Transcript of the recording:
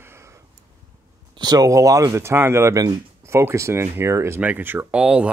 So a lot of the time that I've been focusing in here is making sure all the